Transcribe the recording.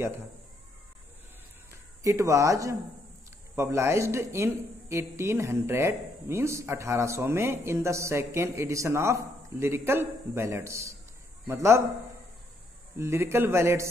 था। It was published in 1800 means 1800 में in the second edition of Lyrical Ballads, मतलब lyrical ballads.